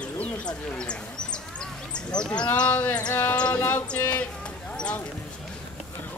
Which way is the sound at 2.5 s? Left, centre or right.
Left.